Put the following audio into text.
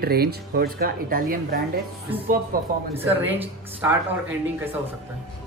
Range hertz का Italian brand है, super performance. इसका रेंज स्टार्ट और एंडिंग कैसा हो सकता है?